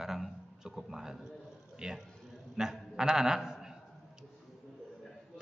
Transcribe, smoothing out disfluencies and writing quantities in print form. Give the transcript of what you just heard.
Sekarang cukup mahal. Ya. Nah, anak-anak.